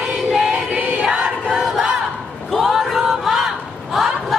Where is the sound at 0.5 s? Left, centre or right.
Right.